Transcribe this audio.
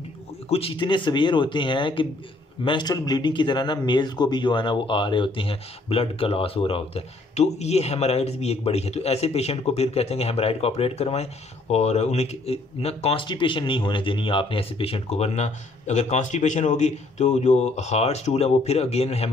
कुछ इतने सवेयर होते हैं कि मेंस्ट्रुअल ब्लीडिंग की तरह ना मेल्स को भी जो है ना वो आ रहे होते हैं, ब्लड का लॉस हो रहा होता है। तो ये हेमराइड्स भी एक बड़ी है। तो ऐसे पेशेंट को फिर कहते हैं कि हेमराइड को ऑपरेट करवाएं और उन्हें ना कॉन्स्टिपेशन नहीं होने देनी आपने ऐसे पेशेंट को, वरना अगर कॉन्स्टिपेशन होगी तो जो हार्ड स्टूल है वो फिर अगेन।